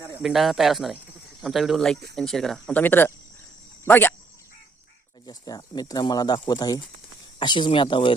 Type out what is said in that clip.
बिंडा तयार असणार आहे. आमचा व्हिडिओ लाईक आणि शेअर करा. आमचा मित्र बारक्या जास्त मित्र मला दाखवत आहे. अशीच मी आता वैर.